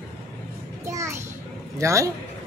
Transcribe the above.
Giỏi. Giỏi.